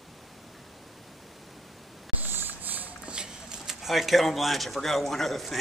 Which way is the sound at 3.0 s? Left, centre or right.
Centre.